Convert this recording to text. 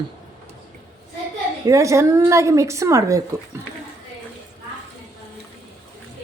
ಇವಾಗ ಚೆನ್ನಾಗಿ ಮಿಕ್ಸ್ ಮಾಡಬೇಕು.